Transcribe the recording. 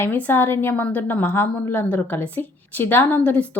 నైమిశారణ్యమందున్న మహామునులందరూ కలిసి చిదానందుని.